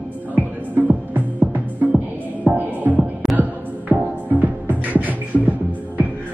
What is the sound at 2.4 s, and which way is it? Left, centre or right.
Music, right.